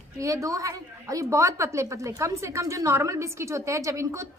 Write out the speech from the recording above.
तो ये दो है और ये बहुत पतले पतले, कम से कम जो नॉर्मल बिस्किट होते हैं जब इनको